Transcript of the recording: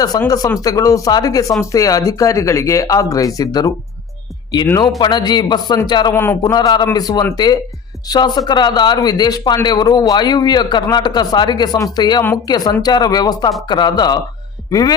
ಸಂಘ ಸಂಸ್ಥೆಗಳು ಸಾರಿಗೆ ಸಂಸ್ಥೆಯ ಅಧಿಕಾರಿಗಳಿಗೆ ಆಗ್ರಹಿಸಿದ್ದರು. ಇನ್ನು ಪಣಜಿ ಬಸ್ ಸಂಚಾರವನ್ನು ಪುನರಾರಂಭಿಸುವಂತೆ ಶಾಸಕರಾದ ಆರ್.ವಿ. ದೇಶಪಾಂಡೆ ಅವರು ವಾಯುವ್ಯ ಕರ್ನಾಟಕ ಸಾರಿಗೆ ಸಂಸ್ಥೆಯ ಮುಖ್ಯ ಸಂಚಾರ ವ್ಯವಸ್ಥಾಪಕರಾದ ವಿವೇಕ್.